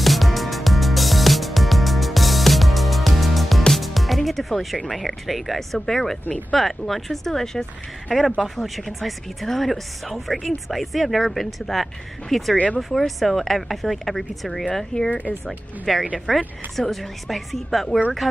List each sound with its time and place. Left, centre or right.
0.0 s music: centre
3.7 s a woman's voice: centre
15.0 s speech: left
15.4 s a woman's voice: centre